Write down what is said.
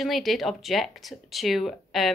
Did object to